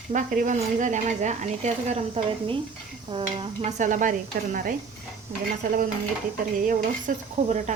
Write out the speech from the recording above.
भाकरी बनवून झाल्या माझ्या आणि त्याच गरम तव्यात मी मसाला बारीक करणार आहे, म्हणजे मसाला बनवून घेते. तर हे एवढंसंच खोबरं.